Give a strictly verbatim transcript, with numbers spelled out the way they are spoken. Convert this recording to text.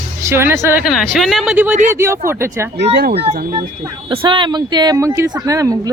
शिवण्या सरक ना, शिवण्या मध्ये मध्ये येते हो फोटोच्या. येऊ दे ना, उलट चांगली गोष्ट आहे. तसं नाही, मग ते मग किती दिसत नाही ना मग.